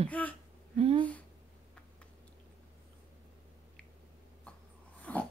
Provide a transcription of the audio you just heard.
응.